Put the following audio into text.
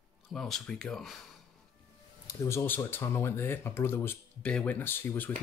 What else have we got? There was also a time I went there. My brother was bear witness. He was with